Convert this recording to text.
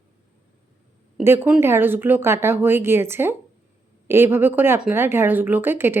দেখুন ঢ্যাঁড়সগুলো কাটা হয়ে গিয়েছে। এইভাবে করে আপনারা ঢ্যাঁড়সগুলোকে কেটে।